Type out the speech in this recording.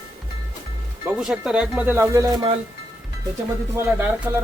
बघू शकता, रॅकमध्ये लावलेला आहे माल. त्याच्यामध्ये तुम्हाला डार्क कलर.